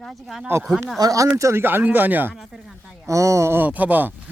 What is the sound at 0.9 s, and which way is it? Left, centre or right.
Speech, right.